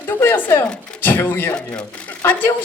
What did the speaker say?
누구였어요? 재홍이 형이요. 안재홍.